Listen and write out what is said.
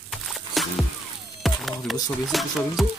بسم الله. بص هو بينزل، بص هو بينزل.